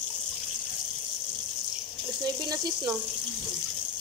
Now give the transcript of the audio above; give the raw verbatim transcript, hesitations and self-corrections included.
Alas nuwebe na sis, no?